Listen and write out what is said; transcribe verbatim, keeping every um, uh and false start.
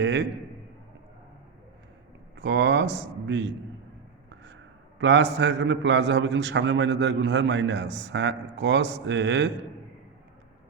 Cos B plus থাকার কারণে plus হবে, কিন্তু সামনে মাইনাস দ্বারা গুণ হয় মাইনাস। হ্যাঁ, কস এ।